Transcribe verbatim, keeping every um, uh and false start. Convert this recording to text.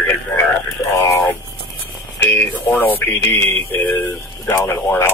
Um, the Hornell P D is down in Hornell.